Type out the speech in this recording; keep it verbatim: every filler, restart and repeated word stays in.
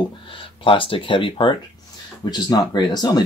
Plastic heavy part, which is not great. That's the only